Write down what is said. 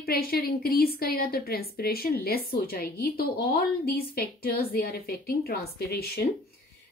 Pressure increase करेगा तो transpiration less हो जाएगी। तो all these factors, they are affecting transpiration.